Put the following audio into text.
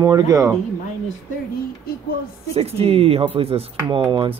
More to go. 90 minus 30 equals 60. 60. Hopefully it's a small one.